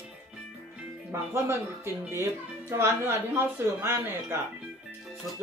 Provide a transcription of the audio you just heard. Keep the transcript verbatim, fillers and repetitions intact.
บางคนมันกินดิบแต่ว่าเนื้อที่เขาซื้อมาเนี่ยก็ สุด